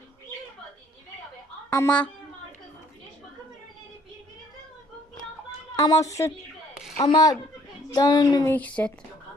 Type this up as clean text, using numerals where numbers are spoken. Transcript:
Ama süt ama Danone Milk Set.